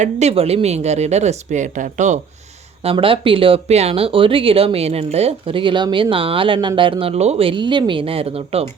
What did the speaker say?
അടിപൊളി മീൻകറിയുടെ റെസിപ്പി ആയിട്ടാട്ടോ. നമ്മുടെ പിലോപ്പിയാണ്. 1 കിലോ മീനുണ്ട്. 1 കിലോ മീൻ 4 എണ്ണം ഉണ്ടായിരുന്നുള്ളൂ. വലിയ മീനായിരുന്നു കേട്ടോ.